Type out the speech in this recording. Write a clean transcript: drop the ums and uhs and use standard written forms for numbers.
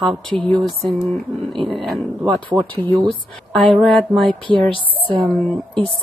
How to use and what for to use. I read my peers'